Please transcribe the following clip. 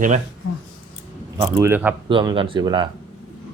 ใช่ไหม ค่ะ เอาลุยเลยครับ เพื่อไม่ให้การเสียเวลา